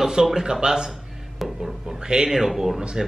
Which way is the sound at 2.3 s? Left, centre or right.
Centre.